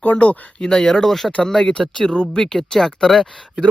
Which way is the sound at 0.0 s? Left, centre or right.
Left.